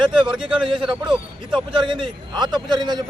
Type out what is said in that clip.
అయితే వర్గీకరణ చేసేటప్పుడు ఈ తప్పు జరిగింది, ఆ తప్పు జరిగిందని చెప్పి.